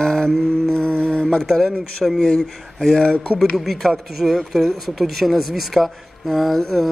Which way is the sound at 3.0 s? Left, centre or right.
Centre.